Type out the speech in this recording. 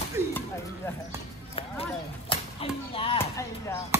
Ây da. Ây da. Ây da.